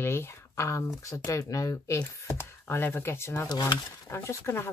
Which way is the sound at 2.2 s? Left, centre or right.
Left.